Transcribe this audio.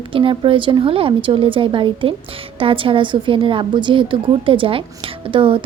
কেনার প্রয়োজন হলে আমি চলে যাই বাড়িতে। তাছাড়া সুফিয়ানের আব্বু যেহেতু ঘুরতে যায়, তো।